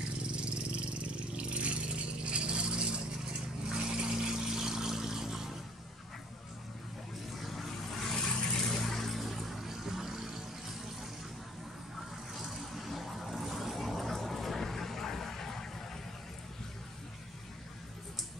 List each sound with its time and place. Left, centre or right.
0.4 s vehicle: right; by 5.5 s centre
7.3 s vehicle: centre
12.4 s vehicle: centre